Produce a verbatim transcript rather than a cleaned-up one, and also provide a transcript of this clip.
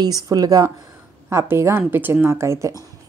పీస్ఫుల్గా హ్యాపీగా అనిపించింది నాకైతే.